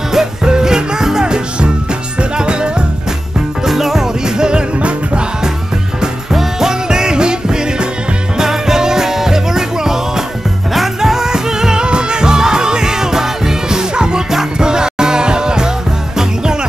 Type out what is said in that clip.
Here's my verse. Said I love the Lord, he heard my cry. One day he pitied my every, every groan. And I know as long as I live, trouble got to rise. I'm gonna